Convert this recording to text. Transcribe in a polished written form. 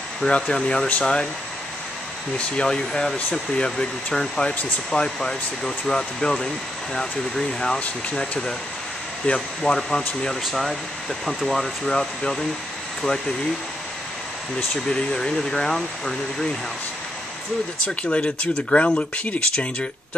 We're out there on the other side, and you see all you have is simply you have big return pipes and supply pipes that go throughout the building and out through the greenhouse and connect to the water pumps on the other side that pump the water throughout the building, collect the heat, and distribute it either into the ground or into the greenhouse. The fluid that circulated through the ground loop heat exchanger